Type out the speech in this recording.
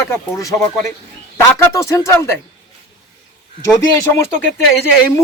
পৌরসভা করে, টাকা তো সেন্ট্রাল দেয়। যদি এই সমস্ত ক্ষেত্রে এই যে এই।